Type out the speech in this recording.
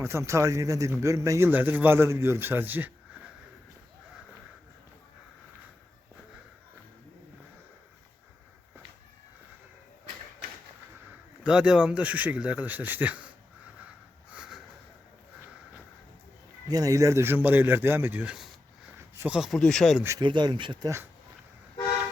Ama tam tarihini ben de bilmiyorum. Ben yıllardır varlığını biliyorum sadece. Daha devamında şu şekilde arkadaşlar işte. Yine ileride cumbara evler devam ediyor. Sokak burada 3'e ayrılmış, 4'e ayrılmış hatta.